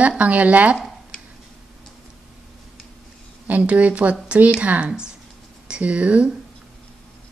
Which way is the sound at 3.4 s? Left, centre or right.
Right.